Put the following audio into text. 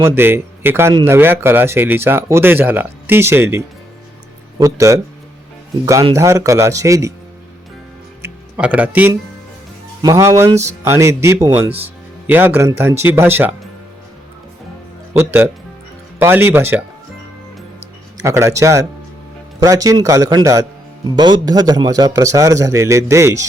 मध्ये एका नव्या कलाशैलीचा उदय झाला, ती शैली. उत्तर, गांधार कला शैली. आकडा 3. महावंश आणि दीपवंश या ग्रंथांची भाषा. उत्तर, पाली भाषा. आकडा 4. प्राचीन कालखंडात बौद्ध धर्माचा प्रसार झालेले देश.